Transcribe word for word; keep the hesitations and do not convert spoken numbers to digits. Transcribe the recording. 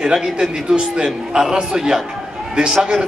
Eragiten dituzten arrazoiak desagertzen.